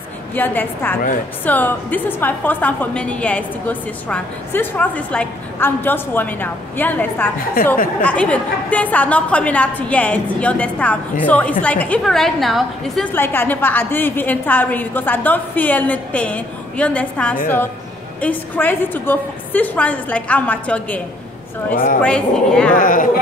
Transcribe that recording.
You understand? Right. So this is my first time for many years to go 6 rounds. 6 rounds is like I'm just warming up. You understand? So even things are not coming out yet. You understand? Yeah. So it's like even right now, it seems like I didn't even enter ring because I don't feel anything. You understand? Yeah. So it's crazy to go 6 rounds is like amateur game. So it's crazy, yeah. Wow.